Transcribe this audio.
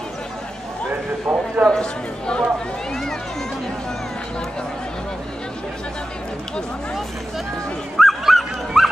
Mais c'est formidable.